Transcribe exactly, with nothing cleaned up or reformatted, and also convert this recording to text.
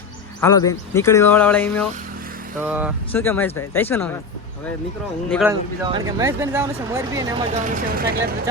હાલો બેન, નીકળી વાળા વાળા એમ. તો શું કે મહેશભાઈ, જઈશું ને હવે? હવે નીકળો હું. નીકળો, કારણ કે મહેશભાઈ જવાનું છે મોરબી અને અમારે જવાનું છે. હું સાયકલ.